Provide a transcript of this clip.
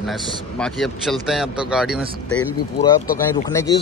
बाकी अब चलते हैं, अब तो गाड़ी में तेल भी पूरा, अब तो कहीं रुकने की।